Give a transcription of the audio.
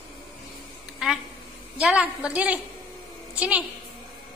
Jalan, berdiri. Sini.